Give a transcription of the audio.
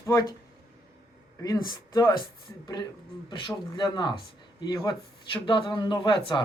Господь, Він прийшов для нас, і його, щоб дати нам нове царство.